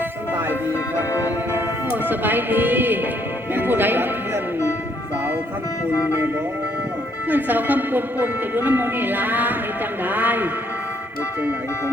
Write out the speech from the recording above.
สบายดีครับแม่ โอ้สบายดี แม่ ผู้ใด รู้จักเพื่อนสาวคำปุนแม่บ่ เพื่อนสาวคำปูนปูนก็อยู่น้ำโมนี่ล่ะเฮ็ดจังได้ เฮ็ดจังไหนผม